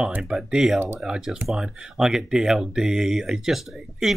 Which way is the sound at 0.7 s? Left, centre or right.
Right.